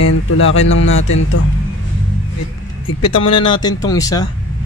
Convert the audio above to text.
And tulakin lang natin to. Wait, higpitan muna natin tong isa.